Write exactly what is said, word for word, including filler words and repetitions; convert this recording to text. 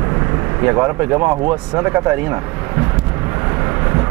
E agora pegamos a rua Santa Catarina.